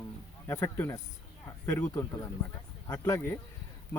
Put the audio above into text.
Effectiveness పెరుగుతుంటుంది అనమాట. అట్లాగే.